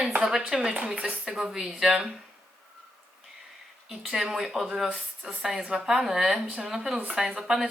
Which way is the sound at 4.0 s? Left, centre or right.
Centre.